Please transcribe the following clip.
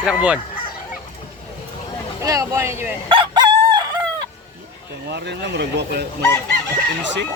Pila ka buwan? Ilan ka buwan ni Joel? Kang warin na murag wa pa murag MC.